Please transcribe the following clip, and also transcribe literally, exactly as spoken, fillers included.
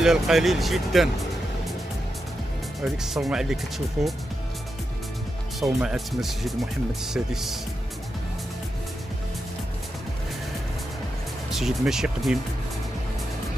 القليل جدا. هذيك الصومعة اللي كتشوفوا صومعة مسجد محمد السادس، مسجد ماشي قديم.